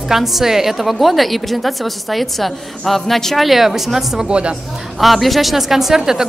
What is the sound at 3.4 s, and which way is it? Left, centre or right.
Speech, centre.